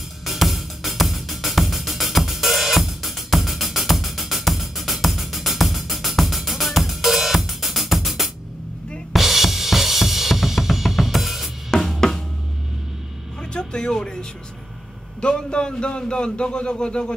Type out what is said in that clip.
で、これちょっと要練習する。どんどんどんどんどこどこどこ。